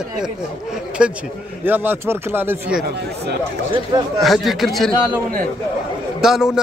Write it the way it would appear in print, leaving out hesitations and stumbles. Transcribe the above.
كتجي. يلا تبارك الله على سيادي. هذه قلتي لي دالونات. دالونا.